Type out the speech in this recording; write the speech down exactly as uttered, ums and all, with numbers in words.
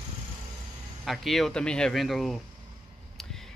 Aqui eu também revendo.